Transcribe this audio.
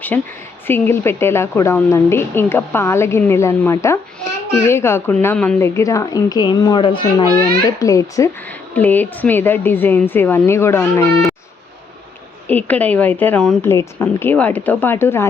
Option single పెట్టేలా కూడా ఉందండి. ఇంకా పాల గిన్నెలు అనమాట. ఇవే కాకుండా మన దగ్గర ఇంకేం మోడల్స్ ఉన్నాయి అంటే ప్లేట్స్ మీద డిజైన్స్ ఇవన్నీ కూడా ఉన్నాయండి. ఇక్కడ ఇవైతే రౌండ్ ప్లేట్స్ మనకి. వాటితో పాటు.